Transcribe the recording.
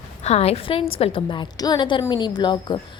Hi friends, welcome back to another mini vlog.